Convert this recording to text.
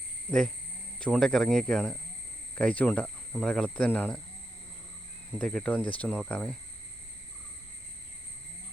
ദേ ചൂണ്ടയ്ക്ക് ഇറങ്ങിയൊക്കെയാണ്. കൈച്ചൂണ്ട നമ്മുടെ കളത്തിൽ തന്നെയാണ്. എന്ത് കിട്ടുമെന്ന് ജസ്റ്റ് നോക്കാമേ.